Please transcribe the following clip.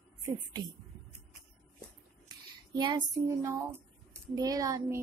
50. Yes, you know, there are many.